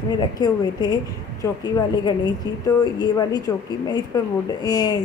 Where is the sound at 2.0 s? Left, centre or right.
Centre.